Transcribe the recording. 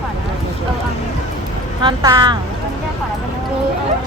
ทอนตัง เออเอา